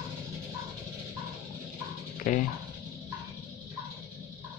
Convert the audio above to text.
Oke.